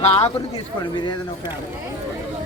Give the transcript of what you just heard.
ఆకుని తీసుకోండి మీరు ఏదైనా ఒక.